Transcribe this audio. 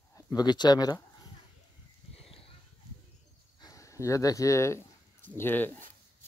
बगीचा है मेरा। ये देखिए, ये।